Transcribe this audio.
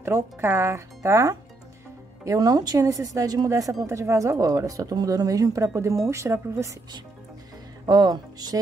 Trocar, tá? Eu não tinha necessidade de mudar essa planta de vaso agora, só tô mudando mesmo pra poder mostrar pra vocês. Ó,